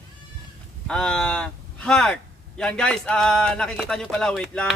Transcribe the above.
Heart. Yan guys, nakikita nyo pala, wait lang.